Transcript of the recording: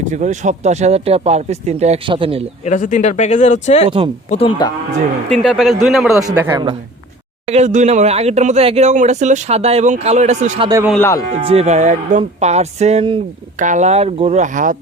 বিক্রি করি 87,000 টাকা পার পিস, তিনটা একসাথে নিলে। এটা হচ্ছে তিনটার প্যাকেজের হচ্ছে প্রথমটা। জি ভাই। তিনটার প্যাকেজ 2 নাম্বার দর্শক দেখাই আমরা। প্যাকেজ 2 নাম্বার আগেরটার মতো একই রকম, এটা ছিল সাদা এবং কালো, এটা ছিল সাদা এবং লাল। জি ভাই, একদম পার্সেন্ট কালার, গরুর হাত।